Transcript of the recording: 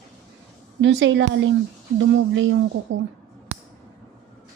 Dun sa ilalim, dumoble yung kuko.